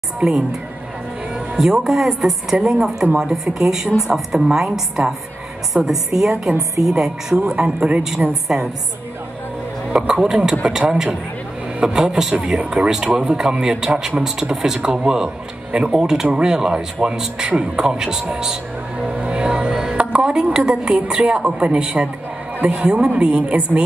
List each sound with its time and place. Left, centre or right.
0.2 s speech: centre
1.6 s speech: centre
9.9 s speech: centre
18.3 s music: centre
20.0 s a woman's voice: right